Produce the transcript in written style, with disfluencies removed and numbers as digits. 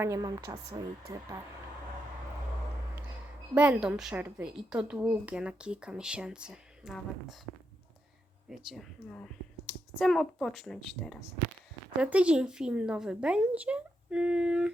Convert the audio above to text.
Nie mam czasu itp. Będą przerwy i to długie, na kilka miesięcy nawet. Wiecie, no. Chcę odpocząć teraz. Za tydzień film nowy będzie.